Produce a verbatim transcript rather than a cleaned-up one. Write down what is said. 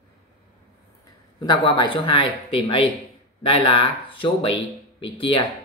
Chúng ta qua bài số hai, tìm y. Đây là số bị bị chia.